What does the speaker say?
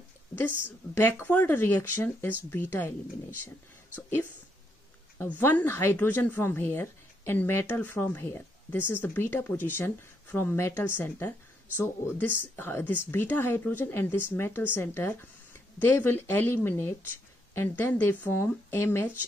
This backward reaction is beta elimination. So if one hydrogen from here and metal from here, this is the beta position from metal center. So this beta hydrogen and this metal center, they will eliminate and then they form MH.